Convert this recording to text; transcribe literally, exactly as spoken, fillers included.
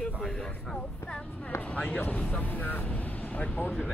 好深啊！係啊，好深㗎，係拖住你。